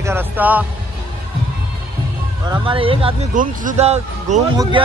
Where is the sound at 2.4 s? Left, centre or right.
Centre.